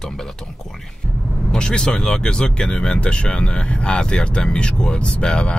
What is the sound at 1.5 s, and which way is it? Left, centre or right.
Speech, centre.